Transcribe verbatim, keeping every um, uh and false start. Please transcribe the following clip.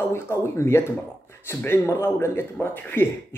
قوي قوي مية مرة، سبعين مرة ولا مية مرة تكفيه.